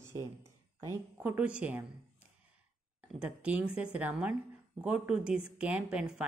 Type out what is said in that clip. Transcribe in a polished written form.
છે, કંઈક ખોટું છે એમ. The king says, "Raman, go to this camp and find.